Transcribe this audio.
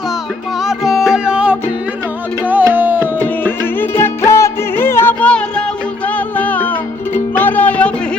মারয় বিরত। দেখা দিয়া মারা উজালা মারায়।